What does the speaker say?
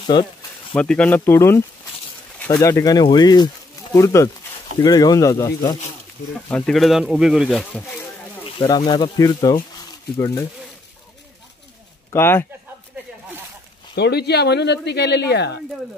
तर मग तिकडनं तोडून त्या ज्या ठिकाणी होळी पुरतात तिकडे घेऊन जायचं असतं आणि तिकडे जाऊन उभी करूची असतं. तर आम्ही आता फिरतो तिकडनं. काय तोडूची म्हणूनच ती केलेली आहे.